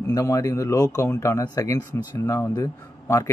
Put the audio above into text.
இந்த மாதிரி வந்து லோ கவுண்டான செகண்ட்ஸ் மிஷின் தான் வந்து மார்க்கெட்.